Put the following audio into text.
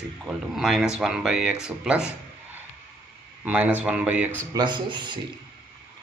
Equal to minus 1 by x plus minus 1 by x plus c.